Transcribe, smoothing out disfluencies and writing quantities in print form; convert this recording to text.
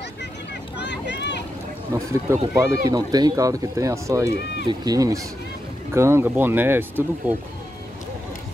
Não fique preocupado que não tem, claro que tem, é só aí, biquínis, canga, bonés, tudo um pouco.